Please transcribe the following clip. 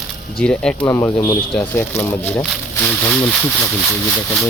জিরা 1 নম্বর যে মরিচটা আছে, 1 নম্বর জিরা, ঝমঝম শুকনো কিন্তু। এই যে দেখেন।